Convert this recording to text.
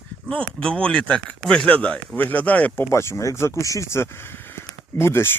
Ну, доволі так виглядає. Виглядає, побачимо, як закущиться, буде.